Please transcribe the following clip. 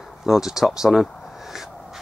Loads of tops on them.